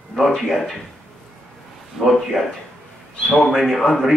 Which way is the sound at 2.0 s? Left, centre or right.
Centre.